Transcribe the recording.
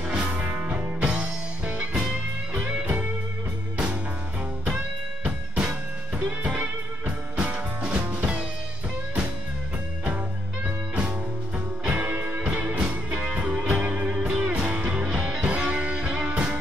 (no speech)